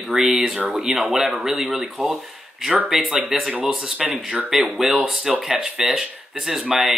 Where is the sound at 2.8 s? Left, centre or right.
Centre.